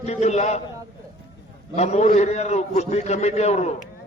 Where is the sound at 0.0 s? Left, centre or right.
Left.